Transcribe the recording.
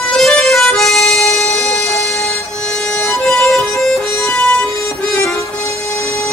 (no speech)